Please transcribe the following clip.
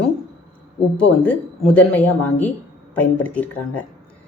உப்பை வந்து முதன்மையாக வாங்கி பயன்படுத்தியிருக்கிறாங்க.